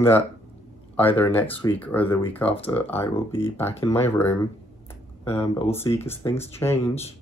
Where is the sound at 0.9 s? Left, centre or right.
Centre.